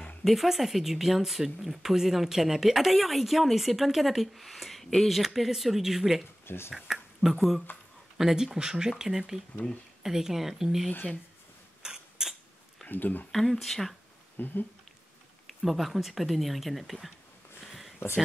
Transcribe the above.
Des fois, ça fait du bien de se poser dans le canapé. Ah d'ailleurs, à Ikea, on a essayé plein de canapés. Et j'ai repéré celui que je voulais. C'est ça. Bah quoi? On a dit qu'on changeait de canapé. Oui. Avec une méridienne. Demain. Ah, mon petit chat. Bon, par contre, c'est pas donné un canapé. Bah, c'est